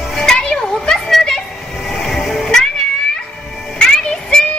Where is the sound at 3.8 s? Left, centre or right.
Centre.